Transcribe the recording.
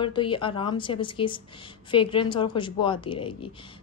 तो ये आराम से अब इसकी फ्रेगरेंस और खुशबू आती रहेगी।